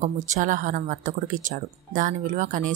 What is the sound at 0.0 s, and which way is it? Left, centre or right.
Speech, right.